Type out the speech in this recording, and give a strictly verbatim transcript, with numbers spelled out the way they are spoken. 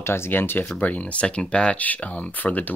Apologize again to everybody in the second batch um, for the delay.